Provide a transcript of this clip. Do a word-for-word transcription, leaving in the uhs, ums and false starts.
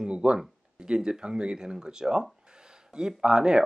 증후군, 이게 이제 병명이 되는 거죠. 입 안에.